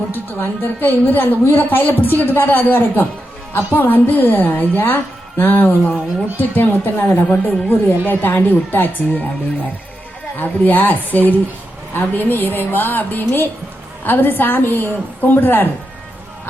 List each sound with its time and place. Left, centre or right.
0.1 s a woman's voice: left
10.3 s a woman's voice: left